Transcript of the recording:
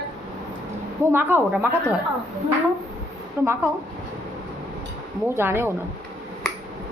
মৌ মাখাও, ওটা মাখাতে হয়, মাখাও, ওটা মাখাও। মৌ জানেও না।